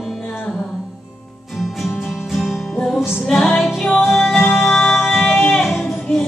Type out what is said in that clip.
Not. Looks like you're lying again.